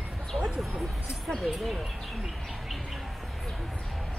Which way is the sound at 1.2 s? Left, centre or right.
Centre.